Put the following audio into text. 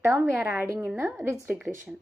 Term we are adding in the ridge regression.